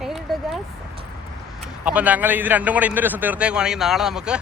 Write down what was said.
അപ്പം ഞങ്ങൾ ഇത് രണ്ടും കൂടെ ഇന്നൊരു ദിവസം തീർത്തേക്കുവാണെങ്കിൽ നാളെ നമുക്ക്